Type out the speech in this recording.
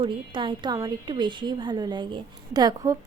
করি, তাই তো আমার একটু বেশিই ভালো লাগে। দেখো।